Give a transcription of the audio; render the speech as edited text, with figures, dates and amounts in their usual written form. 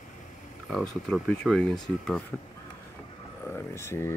I also throw a picture where you can see perfect. Let me see.